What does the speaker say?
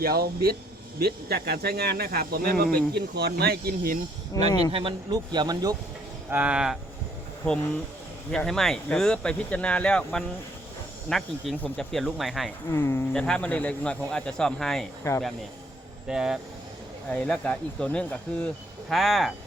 ยวบิดบิดจากการใช้งานนะครับบ่แม่นว่าไปกินคอนไม้กินหินแล้วเห็นให้มันลูกเกี่ยวมันยุบ ผมเฮ็ดให้ไหมหรือไปพิจารณาแล้วมัน หนักจริง ๆ ผมจะเปลี่ยนลูกใหม่ให้ แต่ถ้ามันเล็กๆหน่อยผมอาจจะซ่อมให้ ครับ แบบนี้ แต่ ไอ้แล้วก็อีกตัวหนึงก็คือ ถ้า